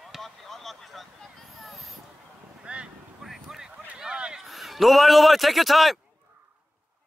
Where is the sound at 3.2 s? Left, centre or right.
Centre.